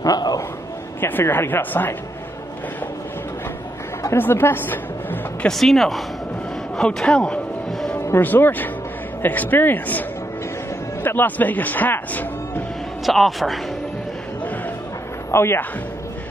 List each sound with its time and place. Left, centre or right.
0.0 s a sound: left
1.0 s speech: left
4.2 s speech: left
5.5 s a man's voice: centre
8.2 s speech: left
11.1 s speech: left
13.0 s a man's voice: centre
15.3 s a man's voice: left